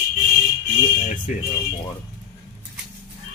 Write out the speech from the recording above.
ये ऐसे है मोहर।